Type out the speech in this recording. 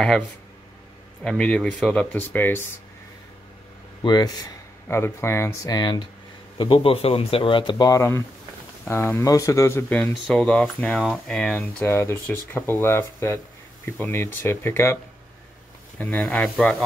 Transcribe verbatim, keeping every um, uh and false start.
I have immediately filled up the space with other plants, and the bulbophyllums that were at the bottom, um, most of those have been sold off now, and uh, there's just a couple left that people need to pick up. And then I brought